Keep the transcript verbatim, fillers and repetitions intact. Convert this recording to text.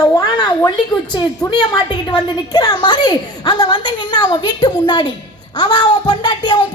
ஓனா ஒல்லி குச்சி துணியை மாட்டிக்கிட்டு வந்து நிக்கிற மாதிரி அங்க வந்து நின்னா அவன் வீட்டு முன்னாடி. அவன் அவன் பொண்டாட்டி அவன்.